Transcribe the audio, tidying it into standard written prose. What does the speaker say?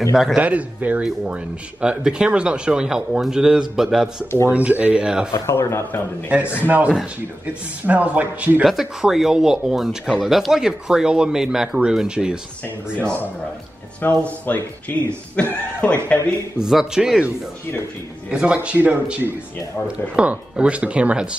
That is very orange. The camera's not showing how orange it is, but that's orange AF. A color not found in nature. And it smells like Cheetos. It smells like Cheetos. That's a Crayola orange color. That's like if Crayola made macaroni and cheese. Sangria sunrise. It smells like cheese. Like heavy. The cheese. Cheeto cheese. Yeah. It smells like Cheeto cheese. Yeah, artificial. Huh. I wish the camera had